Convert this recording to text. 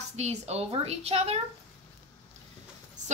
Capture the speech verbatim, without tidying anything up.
These over each other.